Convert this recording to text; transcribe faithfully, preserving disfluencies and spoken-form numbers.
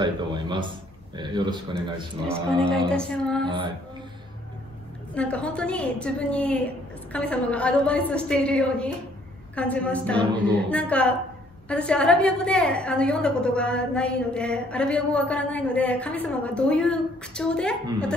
いと思います。えーよろしくお願いします。よろしくお願いいたします。はい。なんか本当に自分に神様がアドバイスしているように感じました。なるほど。なんか私アラビア語であの読んだことがないので、アラビア語わからないので、神様がどういう口調でうん。私